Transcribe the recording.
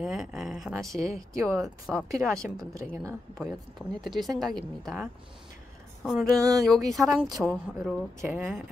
하나씩 끼워서 필요하신 분들에게는 보내드릴 생각입니다. 오늘은 여기 사랑초 이렇게.